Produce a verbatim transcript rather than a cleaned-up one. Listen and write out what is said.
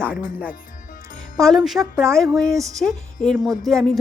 দারুণ লাগে। পালং শাক প্রায় হয়ে এসছে, এর মধ্যে আমি।